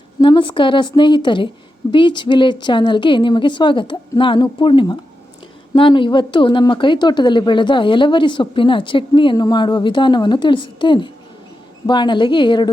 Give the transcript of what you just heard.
ನಮಸ್ಕಾರ ಸ್ನೇಹಿತರೆ, beach village ಚಾನಲ್ಗೆ ನಿಮಗೆ ಸ್ವಾಗತ. ನಾನು ಪೂರ್ಣಿಮಾ. ನಾನು ಇವತ್ತು ನಮ್ಮ ಕೈತೋಟದಲ್ಲಿ ಬೆಳೆದ ಎಲವರಿ ಸೊಪ್ಪಿನ ಚಟ್ನಿಯನ್ನು ಮಾಡುವ ವಿಧಾನವನ್ನು ತಿಳಿಸುತ್ತೇನೆ. ಬಾಣಲೆಗೆ 2.